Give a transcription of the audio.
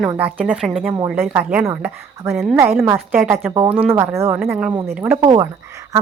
അച്ഛന്റെ ഫ്രണ്ടിന്റെ മോളുടെ ഒരു കല്യാണമുണ്ട്. അപ്പോൾ എന്തായാലും മസ്റ്റായിട്ട് അച്ഛൻ പോകുന്നെന്ന് പറഞ്ഞതുകൊണ്ട് ഞങ്ങൾ മൂന്നുപേരും കൂടെ പോവുകയാണ്.